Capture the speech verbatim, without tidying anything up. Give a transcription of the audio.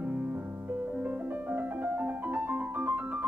(no speech)